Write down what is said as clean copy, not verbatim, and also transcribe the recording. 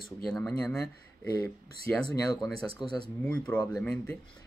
Subí en la mañana. Si han soñado con esas cosas, muy probablemente.